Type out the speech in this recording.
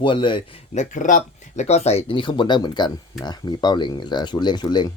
ควรเลยนะครับ แล้วก็ใส่นี้ข้างบนได้เหมือนกันนะมีเป้าเล็งศูนย์เล็งศูนย์เล็ง